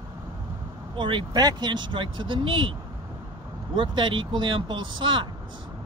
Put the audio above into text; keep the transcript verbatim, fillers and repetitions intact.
Or a backhand strike to the knee. Work that equally on both sides.